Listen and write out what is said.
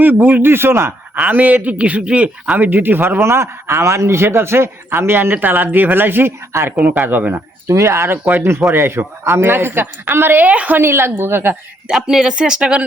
তুমি বুঝ দিছো না, আমি এটি কিছুটি আমি দিতে পারবো না, আমার নিষেধ আছে, আমি এনে তালা দিয়ে ফেলাইছি, আর কোনো কাজ হবে না। তুমি আর কয়েকদিন পরে আইসো। আমি না কাকা, আমার এখনই লাগবো কাকা, আপনি এটা চেষ্টা করেন।